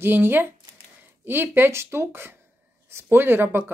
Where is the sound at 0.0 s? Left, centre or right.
Right.